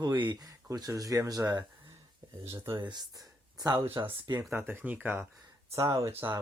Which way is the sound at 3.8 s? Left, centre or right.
Right.